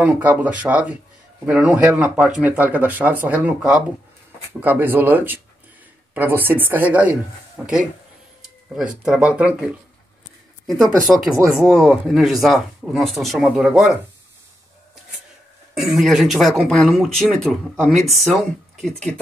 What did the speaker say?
No cabo da chave, ou melhor, não rela na parte metálica da chave, só rela no cabo, o cabo é isolante, para você descarregar ele, ok? Trabalho tranquilo. Então, pessoal, que eu vou energizar o nosso transformador agora. E a gente vai acompanhar no multímetro a medição que